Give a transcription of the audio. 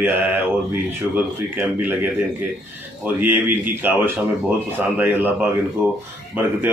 आया है और भी sugar free camp भी लगे थे इनके, और ये भी इनकी काविश हमें बहुत पसंद आई। अल्लाह पाक इनको बरकतें।